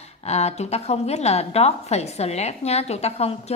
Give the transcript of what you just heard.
Chúng ta không viết là dog phẩy select nhá, chúng ta không.